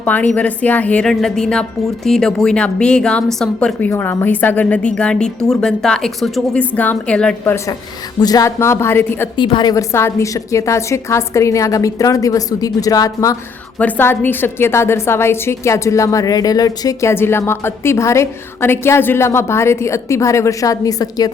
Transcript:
પાણી વરસ્યા. હેરણ નદીના પૂરથી ડભોઈના બે ગામ સંપર્ક વિહોણા. મહીસાગર નદી ગાંડી તૂર બનતા 124 ગામ એલર્ટ પર છે. ગુજરાતમાં ભારેથી અતિભારે વરસાદની શક્યતા છે. ખાસ કરીને આગામી 3 દિવસ સુધી ગુજરાતમાં વરસાદની શક્યતા દર્શાવાઈ છે. કયા જિલ્લામાં રેડ એલર્ટ છે, કયા જિલ્લામાં અતિ ભારે અને કયા જિલ્લામાં ભારેથી અતિભારે વરસાદની શક્યતા?